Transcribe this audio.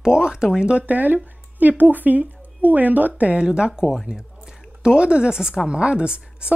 Porta o endotélio e, por fim, o endotélio da córnea. Todas essas camadas são